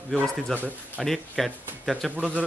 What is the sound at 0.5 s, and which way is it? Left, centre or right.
Speech, right.